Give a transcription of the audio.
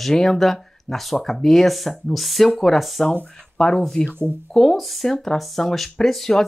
Agenda, na sua cabeça, no seu coração, para ouvir com concentração as preciosas